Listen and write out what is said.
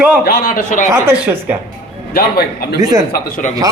যান 2800 টাকা। 2700 আজকে। যান ভাই, আপনি দিছেন? 2700 টাকা।